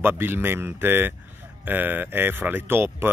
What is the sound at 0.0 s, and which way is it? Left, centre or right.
Speech, right.